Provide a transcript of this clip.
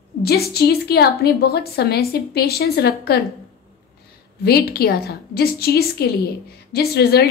जिस चीज़ की आपने बहुत समय से पेशेंस रखकर वेट किया था, जिस चीज़ के लिए, जिस रिजल्ट।